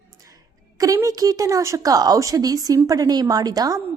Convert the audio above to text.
ಕ್ರಿಮಿಕೀಟನಾಶಕ ಔಷಧಿ ಸಿಂಪಡಣೆ ಮಾಡಿದ.